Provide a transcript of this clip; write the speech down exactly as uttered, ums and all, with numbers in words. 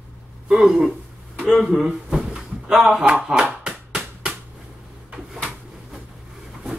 Mm-hmm. Mm-hmm. Ah ha ha.